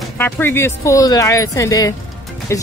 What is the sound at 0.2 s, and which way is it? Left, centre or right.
Speech, centre.